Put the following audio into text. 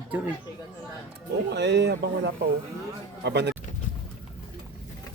Picture eh. Oo nga eh, habang wala pa oh. Habang.